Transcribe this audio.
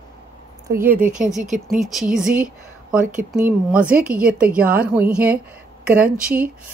तो ये देखें जी कितनी चीज़ी और कितनी मज़े की ये तैयार हुई हैं, क्रंची।